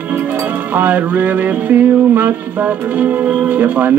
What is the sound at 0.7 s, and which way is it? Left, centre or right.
Music, right.